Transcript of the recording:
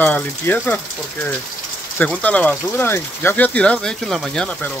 La limpieza, porque se junta la basura y ya fui a tirar, de hecho, en la mañana, pero